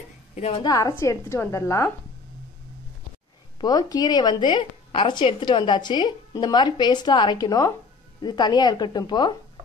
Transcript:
இதை வந்து அரைச்சி எடுத்துட்டு வந்துடலாம். இப்போது கீரையை வந்து அரைச்சி எடுத்துட்டு வந்தாச்சு. இந்த மாதிரி பேஸ்ட்டாக அரைக்கணும். இது தனியாக இருக்கட்டும். இப்போ.